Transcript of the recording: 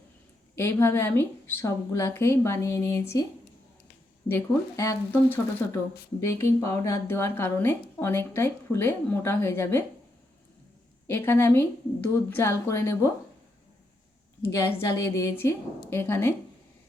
এইভাবে আমি সবগুলাকেই বানিয়ে নিয়েছি। দেখুন, একদম ছোট ছোট, বেকিং পাউডার দেওয়ার কারণে অনেকটাই ফুলে মোটা হয়ে যাবে। এখানে আমি দুধ জাল করে নেব। গ্যাস জ্বালিয়ে দিয়েছি। এখানে।